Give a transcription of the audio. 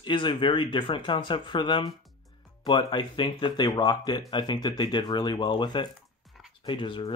Is a very different concept for them, but I think that they rocked it. I think that they did really well with it. These pages are